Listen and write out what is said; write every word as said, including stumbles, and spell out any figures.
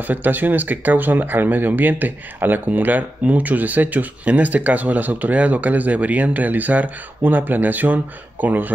Afectaciones que causan al medio ambiente al acumular muchos desechos. En este caso, las autoridades locales deberían realizar una planeación con los